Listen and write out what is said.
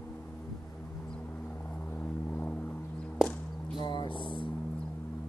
Nice.